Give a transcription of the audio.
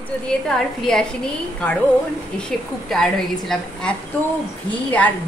পুজো দিয়ে তো আর ফিরে আসিনি, কারণ এসে খুব টায়ার্ড হয়ে গেছিলাম, এত ভিড় আর।